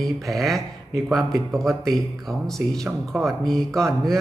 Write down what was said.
แผลมีความผิดปกติของสีช่องคลอดมีก้อนเนื้อ